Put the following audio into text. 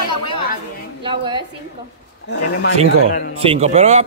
La hueva es 5. 5, 5, pero.